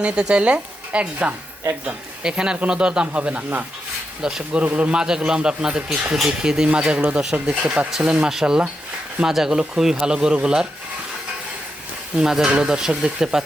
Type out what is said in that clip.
নিতে চাইলে একদম। একদম। এখানে আর কোনো দরদাম হবে না। না। দর্শক, গরুগুলোর মাজাগুলো আমরা আপনাদেরকে একটু দেখিয়ে দিই। মাজাগুলো দর্শক দেখতে পাচ্ছিলেন, মাশাআল্লাহ মাজাগুলো খুবই ভালো গরুগুলার। মাজাগুলো দর্শক দেখতে পাচ্ছেন।